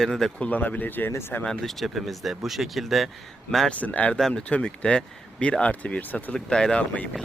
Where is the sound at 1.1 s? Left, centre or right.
Left.